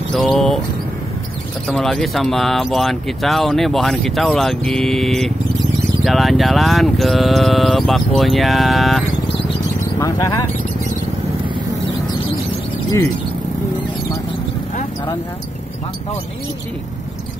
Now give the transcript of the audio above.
Tuh, ketemu lagi sama Bohan Kicau nih. Bohan Kicau lagi jalan-jalan ke bakulnya Mang Saha. Ih. Ngaran saha? Mang Tony.